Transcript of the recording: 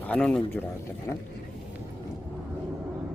안 오는 줄 알았더만은.